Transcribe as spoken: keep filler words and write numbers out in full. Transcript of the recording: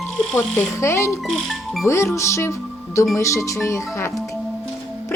І потихеньку вирушив до мишачої хатки.